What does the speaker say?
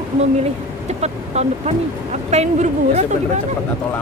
Memilih cepat tahun depan nih, pengen buru-buru atau gimana? Cepat atau